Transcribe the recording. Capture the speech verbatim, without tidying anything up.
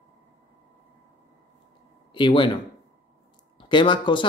Y bueno, ¿qué más cosas?